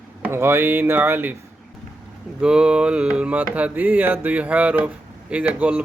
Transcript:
গইন আলিফ, গোল মাথা দিয়া দুই হরফ, এই যে গোল।